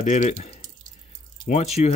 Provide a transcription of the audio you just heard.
I did it. Once you